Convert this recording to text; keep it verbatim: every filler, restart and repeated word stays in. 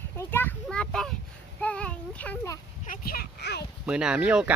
ไม่ต้องมาเป็นเพลงข้างในแค่ไอ มื้อหน้ามีโอกาส